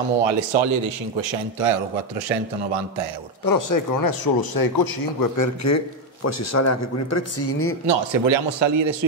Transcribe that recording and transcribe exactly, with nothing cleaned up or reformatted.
Alle soglie dei cinquecento euro, quattrocentonovanta euro. Però Seiko non è solo Seiko cinque, perché poi si sale anche con i prezzini. No, se vogliamo salire sui